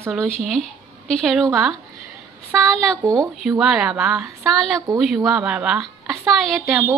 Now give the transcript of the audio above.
ဆိုလို့ရှိရင် တီချယ်တို့က စားလက်ကိုယူရတာပါ။ စားလက်ကိုယူရပါပါ။ အစရဲ့တန်ဖိုး။